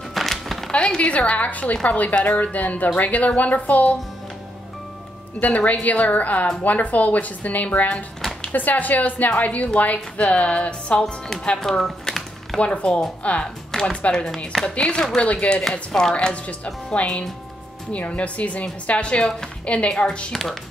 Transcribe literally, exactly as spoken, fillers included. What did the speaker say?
I think these are actually probably better than the regular Wonderful, than the regular um, Wonderful, which is the name brand pistachios. Now I do like the salt and pepper Wonderful um, ones better than these, but these are really good as far as just a plain, you know, no seasoning pistachio, and they are cheaper.